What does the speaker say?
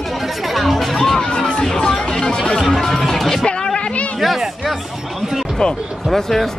It been already? Yes, yes. Oh, so that's it.